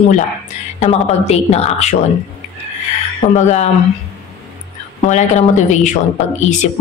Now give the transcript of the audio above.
Na makapag-take ng action. Kumbaga, mawalan ka ng motivation pag isip.